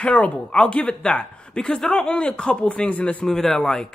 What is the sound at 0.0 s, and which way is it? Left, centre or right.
A man's voice, left.